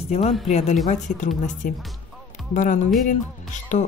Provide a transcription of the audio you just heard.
Дилан преодолевать все трудности. Баран уверен, что